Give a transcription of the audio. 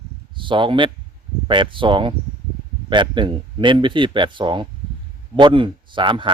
2 เม็ด 82 81 เน้นไปที่ 82 บน 3 ห